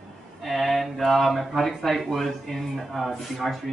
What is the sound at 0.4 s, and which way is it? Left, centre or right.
Speech, centre.